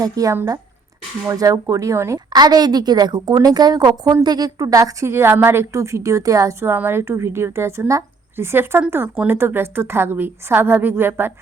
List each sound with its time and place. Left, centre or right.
0.0 s speech: right
1.4 s speech: right
2.3 s a woman's voice: right